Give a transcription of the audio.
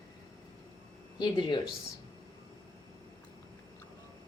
Yediriyoruz.